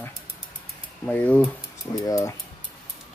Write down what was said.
Mày ư rồi.